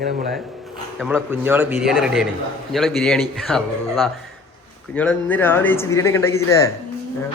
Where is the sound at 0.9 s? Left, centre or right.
Centre.